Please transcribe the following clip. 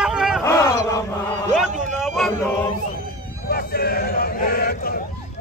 Woduna kwamnomsa.